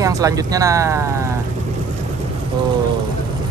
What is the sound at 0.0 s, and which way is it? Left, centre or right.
Speech, centre.